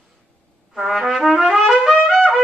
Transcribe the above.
(no speech)